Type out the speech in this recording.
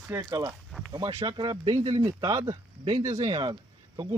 Cerca lá. É uma chácara bem delimitada, bem desenhada. Então, com